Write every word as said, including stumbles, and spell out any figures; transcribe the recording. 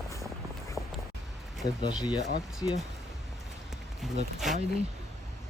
Тут навіть є акція Black Friday.